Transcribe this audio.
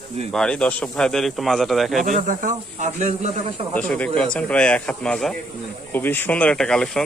ভারী। দর্শক ভাইদের একটু মাজাটা দেখাই দিই। দেখাও, আর লেজগুলো দেখাও সব। দর্শক দেখতে পাচ্ছেন প্রায় এক হাত মাজা, খুবই সুন্দর একটা কালেকশন।